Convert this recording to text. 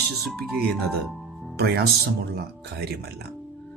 ആശ്വസിപ്പിക്കുക എന്നത് പ്രയാസമുള്ള കാര്യമല്ല.